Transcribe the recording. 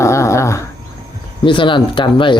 มีฉะนั้นกันไว้